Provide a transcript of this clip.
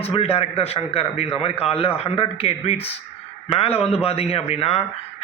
Director Shankar அப்படின்ற மாதிரி காலைல 100K tweets மேலே வந்து பார்த்தீங்க அப்படின்னா.